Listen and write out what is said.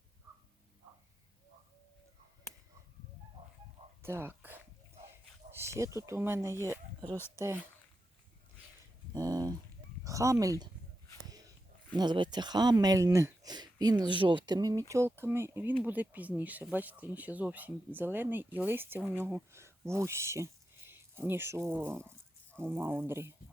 Так, ще тут у мене є, росте хамель, називається хамельн. Він з жовтими мітьолками, і він буде пізніше. Бачите, він ще зовсім зелений, і листя у нього вужче, ніж у маудрі.